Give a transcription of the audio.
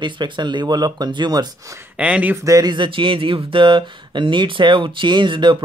Satisfaction level of consumers, and if there is a change, if the needs have changed.